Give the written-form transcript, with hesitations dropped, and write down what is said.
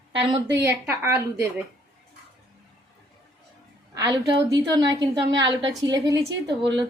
তার মধ্যেই একটা আলু দেবে। আলুটাও দিত না, কিন্তু আমি আলুটা ছিলে ফেলেছি, তো বললো।